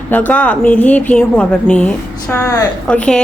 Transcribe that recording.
แล้วก็มีที่พิงหัวแบบนี้ ใช่ โอเค